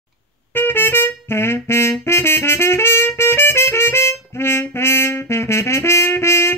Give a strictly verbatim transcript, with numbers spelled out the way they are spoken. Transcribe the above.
(no speech)